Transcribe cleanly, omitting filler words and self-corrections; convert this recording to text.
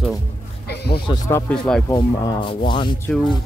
So most of the stuff is like from 1, 2.